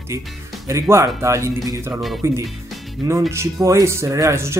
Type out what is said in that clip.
Riguarda gli individui tra loro, quindi non ci può essere reale società.